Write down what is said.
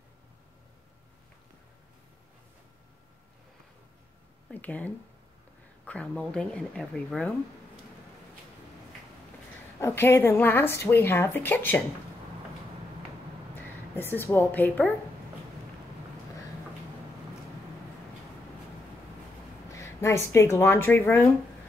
Again, crown molding in every room. Okay, then last we have the kitchen. This is wallpaper. Nice big laundry room.